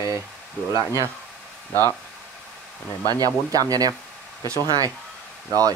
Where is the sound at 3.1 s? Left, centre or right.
Right.